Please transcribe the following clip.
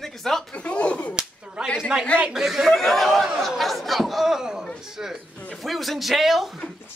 Niggas up. The right is night night, nigga. Let's go. Oh, shit. If we was in jail,